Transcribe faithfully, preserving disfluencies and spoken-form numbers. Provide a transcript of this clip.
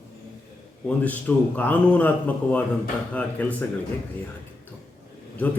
ಒಂದಿಷ್ಟು ಕಾನೂನಾತ್ಮಕವಾದಂತಹ ಕೆಲಸಗಳಿಗೆ ಕೈ ಹಾಕಿತ್ತು. ಜೊತೆ.